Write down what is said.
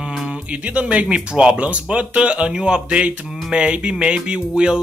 It didn't make me problems, but a new update maybe will